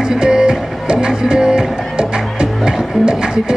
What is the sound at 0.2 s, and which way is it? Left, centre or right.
Music, centre.